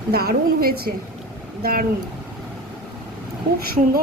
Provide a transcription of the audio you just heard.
দারুণ হয়েছে, দারুণ, খুব সুন্দর।